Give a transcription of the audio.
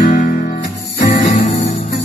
(no speech)